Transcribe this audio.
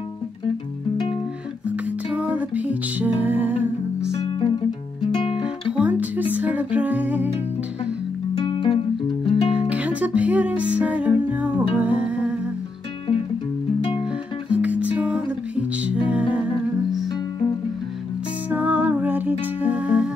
Look at all the peaches. I want to celebrate. Can't appear inside of nowhere. Look at all the peaches. It's already dead.